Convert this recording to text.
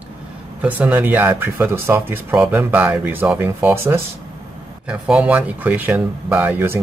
Personally, I prefer to solve this problem by resolving forces. You can form one equation by using